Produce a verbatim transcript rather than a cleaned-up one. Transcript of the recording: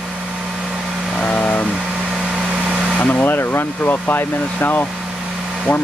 Um, I'm gonna let it run for about five minutes now. Warm.